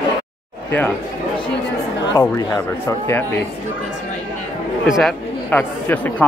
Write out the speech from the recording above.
Yeah. She does not. Oh, rehabber, so it can't be. With us right now. Is that just a